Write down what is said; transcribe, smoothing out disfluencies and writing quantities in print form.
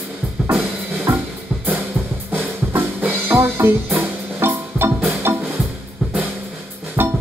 Forty.